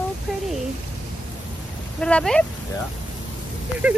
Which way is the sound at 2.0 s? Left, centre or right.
Centre.